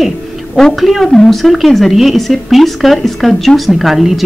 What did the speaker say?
ओखली और मूसल के जरिए इसे पीसकर इसका जूस निकाल लीजिए।